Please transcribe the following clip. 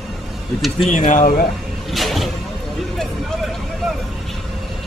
Yetiştin yine abi.